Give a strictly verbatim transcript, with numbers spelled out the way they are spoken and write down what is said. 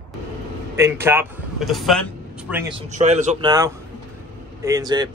In cab with the Fendt, just bringing some trailers up now. Ian's here.